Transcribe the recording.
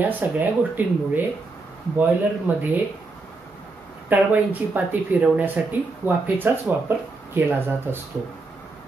या सगळ्या गोष्टींमुळे बॉयलरमध्ये टर्बाईनची पाती फिरवण्यासाठी वाफेचाच वापर केला जात असतो.